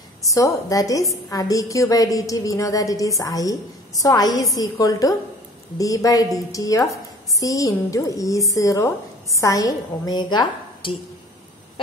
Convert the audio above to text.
So that is dq by dt, we know that it is I. So I is equal to d by dt of C into E0 sin omega t.